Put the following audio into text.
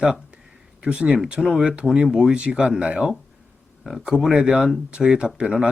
교수님, 저는 왜 돈이 모이지가 않나요? 그분에 대한 저의 답변은